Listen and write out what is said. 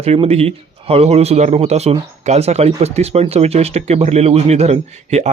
पातळीमध्येही हळूहळू सुधारणा होत असून काल सकाळी 35.44% भरलेलं उजनी धरण हे.